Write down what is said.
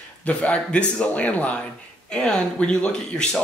The fact this is a landline, and when you look at your cell